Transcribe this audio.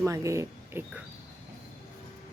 मागे एक.